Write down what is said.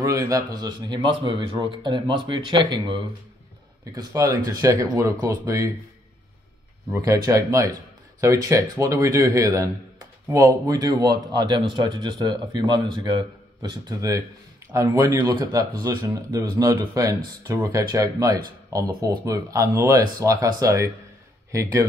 Really, in that position, he must move his rook, and it must be a checking move, because failing to check it would, of course, be rook h8 mate. So he checks. What do we do here then? Well, we do what I demonstrated just a few moments ago, bishop to the... And when you look at that position, there is no defense to rook h8 mate on the fourth move, unless, like I say, he gives